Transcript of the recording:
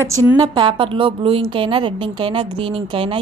చిన్న పేపర్లో blue ink అయినా, రెడ్ ఇంక్ అయినా, గ్రీన్ ఇంక్ అయినా.